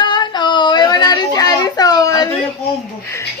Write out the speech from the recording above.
Oh, may 100 si Alison. Ano yung combo?